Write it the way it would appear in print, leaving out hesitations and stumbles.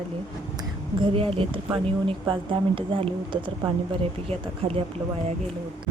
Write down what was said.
घरी आले तर पाणी येऊन एक 5-10 मिनटं झाले होतं, तर पाणी बऱ्यापैकी आता खाली आपलं वाया गेलं होतं.